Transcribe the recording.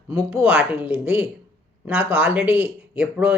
ముప్పు వాటిల్లింది. నాకు ఆల్రెడీ ఎప్పుడో.